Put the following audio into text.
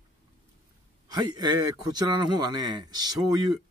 はい、こちらの方はね、醤油。